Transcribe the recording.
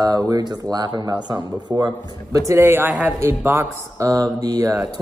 We were just laughing about something before. But today I have a box of the